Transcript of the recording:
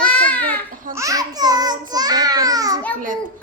सगळं हांतरून करून सगळं करून झोपलेत.